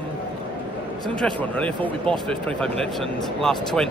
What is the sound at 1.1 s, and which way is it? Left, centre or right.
A man's voice, centre.